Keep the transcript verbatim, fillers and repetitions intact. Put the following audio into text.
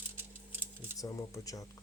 Від самого початку.